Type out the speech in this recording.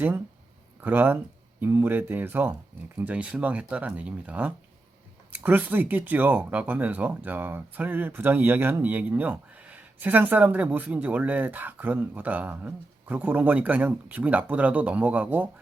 그러한 인물에 대해서 굉장히 실망했다라는 얘기입니다. 그럴 수도 있겠지요. 라고 하면서 자, 설 부장이 이야기하는 이야기는요. 세상 사람들의 모습이 이제 원래 다 그런 거다. 그렇고 그런 거니까 그냥 기분이 나쁘더라도 넘어가고.